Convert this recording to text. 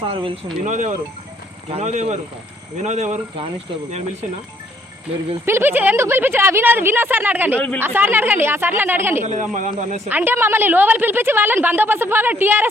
వినోద్ ఎవరు? వినోద్ ఎవరు? వినోద్ ఎవరు? కానిస్టేబుల్. నేను పిలిచినా? మీరు పిలిపించి ఎందుకు పిలిపించారు? ఆ వినోద్ సార్ని అడగండి, ఆ సార్ని అడగండి, ఆ సార్ని అడగండి. లేదమ్మా, దాంట్లో అనేసి. అంటే మమ్మల్ని లోపల పిలిపించి వాళ్ళని బందోబస్తు టీఆర్ఎస్.